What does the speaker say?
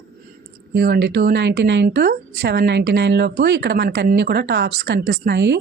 ఇదిగోండి, 299 to 799 లోపు ఇక్కడ మనకు అన్నీ కూడా టాప్స్ కనిపిస్తున్నాయి.